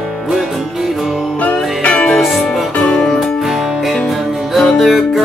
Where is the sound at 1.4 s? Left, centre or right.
Left.